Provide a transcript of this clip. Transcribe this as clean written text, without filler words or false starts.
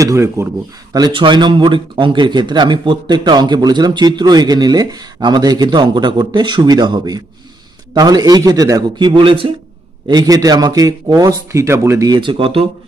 ধরে করব। তাহলে 6 নম্বর অঙ্কের ক্ষেত্রে আমি প্রত্যেকটা অঙ্কে বলেছিলাম চিত্র এঁকে নিলে আমাদের কিন্তু অঙ্কটা করতে সুবিধা হবে। তাহলে এই ক্ষেত্রে দেখো কি বলেছে, এই ক্ষেত্রে আমাকে cos theta বলে দিয়েছে কত?